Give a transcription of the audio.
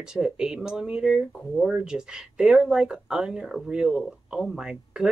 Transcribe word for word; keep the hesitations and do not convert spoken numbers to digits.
To eight millimeter. Gorgeous. They are like unreal. Oh my goodness.